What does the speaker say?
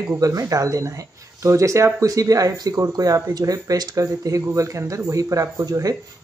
Google में डाल देना है। तो जैसे आप किसी भी IFSC code को यहाँ पे जो है पेस्ट कर देते हैं गूगल के अंदर, वहीं पर आपको जो है।